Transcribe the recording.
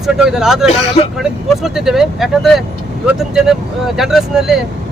ಹೋಗಿದ್ದಾರೆ. ಆದ್ರೆ ನಾವೆಲ್ಲ ಕಣ್ಣಿಗೆ ತೋರಿಸ್ಕೊಳ್ತಿದ್ದೇವೆ. ಯಾಕಂದ್ರೆ ಇವತ್ತಿನ ಜನರೇಷನ್ ಅಲ್ಲಿ.